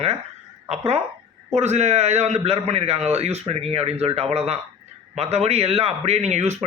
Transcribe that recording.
அப்புறம் ஒரு சில இதை வந்து பிளர் பண்ணியிருக்காங்க, யூஸ் பண்ணியிருக்கீங்க அப்படின்னு சொல்லிட்டு, அவ்வளோதான். மற்றபடி எல்லாம் அப்படியே நீங்கள் யூஸ்.